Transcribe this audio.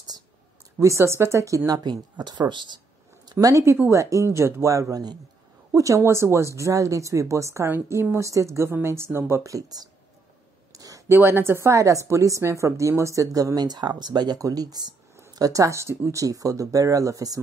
We suspected kidnapping at first. Many people were injured while running. Uche Nwosu was dragged into a bus carrying Imo State government's number plate. They were identified as policemen from the Imo State Government House by their colleagues attached to Uche for the burial of his